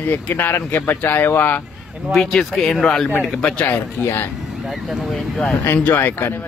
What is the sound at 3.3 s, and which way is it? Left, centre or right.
Speech, centre.